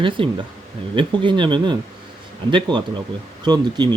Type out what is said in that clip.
했습니다. 네, 왜 포기했냐면은 안 될 것 같더라고요. 그런 느낌이.